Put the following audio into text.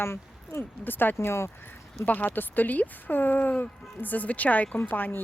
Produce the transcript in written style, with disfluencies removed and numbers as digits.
Ну, достатньо багато столів. Зазвичай компанії.